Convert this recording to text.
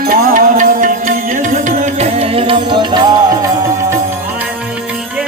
આરતી કીજે સંત ઘેર પધારા. આરતી.